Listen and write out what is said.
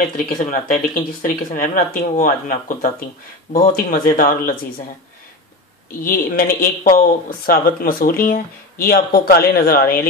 तरीके से बनाता है, लेकिन जिस तरीके से मैं बनाती हूँ वो आज मैं आपको बताती हूँ। बहुत ही मज़ेदार और लजीज हैं। ये मैंने एक पाव साबुत मसूर लिए हैं, ये आपको काले नज़र आ रहे हैं।